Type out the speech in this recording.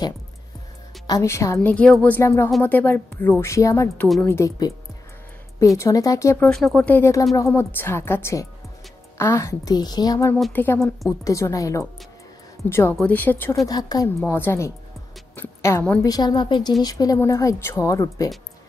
আমি সামনে গিয়েও বুঝলাম রহমত এবার রশি আমার দুলুনি দেখবে। পেছনে তাকিয়ে প্রশ্ন করতেই দেখলাম রহমত ঝাঁকাচ্ছে। আহ, দেখে আমার মধ্যে কেমন উত্তেজনা এলো। জগদীশের ছোট ধাক্কায় মজা নেই, এমন বিশাল মাপের জিনিস পেলে মনে হয় ঝড় উঠবে।